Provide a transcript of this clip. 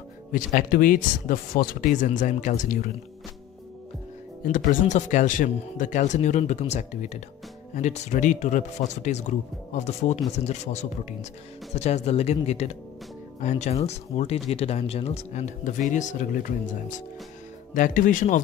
which activates the phosphatase enzyme calcineurin. In the presence of calcium, the calcineurin becomes activated and it's ready to rip phosphatase group of the fourth messenger phosphoproteins, such as the ligand-gated ion channels, voltage-gated ion channels, and the various regulatory enzymes. The activation of